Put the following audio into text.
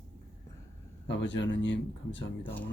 아버지 하나님 감사합니다.